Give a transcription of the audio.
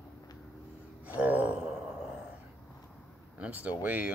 And I'm still way